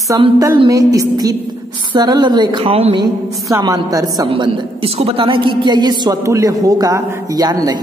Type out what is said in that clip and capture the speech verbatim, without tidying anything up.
समतल में स्थित सरल रेखाओं में समांतर संबंध, इसको बताना है कि क्या ये स्वतुल्य होगा या नहीं।